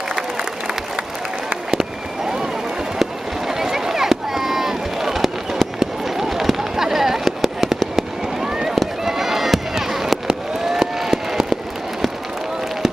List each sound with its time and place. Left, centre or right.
0.1 s crowd: centre
1.7 s fireworks: centre
3.0 s a sound: centre
7.9 s fireworks: centre
8.7 s run: centre
10.7 s fireworks: centre